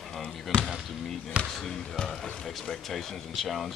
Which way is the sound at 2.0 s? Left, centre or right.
Centre.